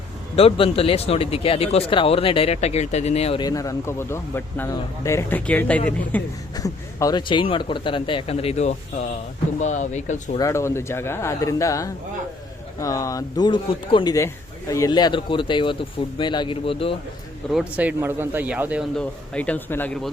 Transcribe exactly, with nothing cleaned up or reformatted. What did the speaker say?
Doubt ಬಂತು lace ನೋಡಿದ್ದಕ್ಕೆ, ಅದಕ್ಕೋಸ್ಕರ ಅವ್ರನ್ನೇ ಡೈರೆಕ್ಟಾಗಿ ಕೇಳ್ತಾ ಇದ್ದೀನಿ. ಅವ್ರು ಏನಾರು ಅನ್ಕೋಬೋದು, ಬಟ್ ನಾನು ಡೈರೆಕ್ಟಾಗಿ ಕೇಳ್ತಾ ಇದ್ದೀನಿ. ಅವರು ಚೇಂಜ್ ಮಾಡಿಕೊಡ್ತಾರಂತೆ. ಯಾಕಂದರೆ ಇದು ತುಂಬ ವೆಹಿಕಲ್ಸ್ ಓಡಾಡೋ ಒಂದು ಜಾಗ, ಆದ್ದರಿಂದ ಆ, ಧೂಳು ಕೂತ್ಕೊಂಡಿದೆ, ಎಲ್ಲೇ ಆದರೂ ಕೂರುತ್ತೆ. ಇವತ್ತು ಫುಡ್ ಮೇಲಾಗಿರ್ಬೋದು, ರೋಡ್ ಸೈಡ್ ಮಾಡ್ಕೊಂತ ಯಾವುದೇ ಒಂದು ಐಟಮ್ಸ್ ಮೇಲಾಗಿರ್ಬೋದು.